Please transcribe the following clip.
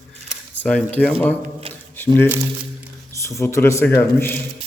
Sanki ama şimdi su faturası gelmiş.